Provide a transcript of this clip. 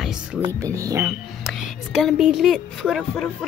I sleep in here. It's gonna be lit.